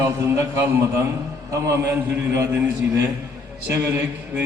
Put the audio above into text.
Altında kalmadan tamamen hür iradeniz ile severek ve